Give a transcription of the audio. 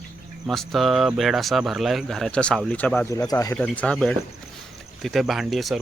मस्त बेड असा भरला आहे. घराच्या सावलीच्या बाजूलाच आहे त्यांचा बेड. तिथे भांडी सर्व.